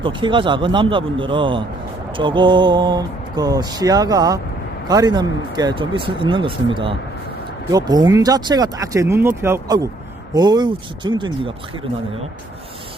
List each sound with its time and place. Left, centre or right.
0.0 s speech: centre